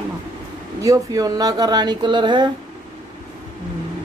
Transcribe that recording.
यो Fiona का रानी colour है।